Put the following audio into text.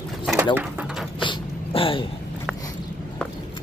Silaw. Ay.